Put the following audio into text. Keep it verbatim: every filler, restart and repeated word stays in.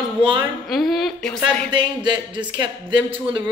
One Mm-hmm. It was like, type of thing that just kept them two in the room.